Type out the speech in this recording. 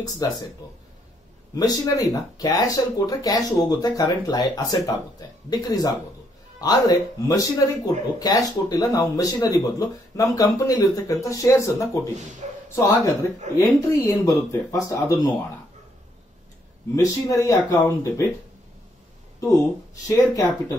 Fixed asset. ಮೆಷಿನರಿನ cash ಅಲ್ಲಿ ಕೊಟ್ರೆ cash ಹೋಗುತ್ತೆ, ಕರೆಂಟ್ ಅಸೆಟ್ ಆಗುತ್ತೆ, ಡಿಕ್ರೀಸ್ ಆಗೋದು. ಆದ್ರೆ ಮಷಿನರಿ ಕೊಟ್ಟು ಕ್ಯಾಶ್ ಕೊಟ್ಟಿಲ್ಲ, ನಾವು ಮಷಿನರಿ ಬದಲು ನಮ್ಮ ಕಂಪನಿಯಲ್ಲಿ ಇರ್ತಕ್ಕಂಥ ಶೇರ್ಸ್ ಅನ್ನ ಕೊಟ್ಟಿದ್ದೀವಿ. ಸೊ ಹಾಗಾದ್ರೆ ಎಂಟ್ರಿ ಏನ್ ಬರುತ್ತೆ ಫಸ್ಟ್ ಅದನ್ನ ನೋಡೋಣ. Machinery account debit to share capital.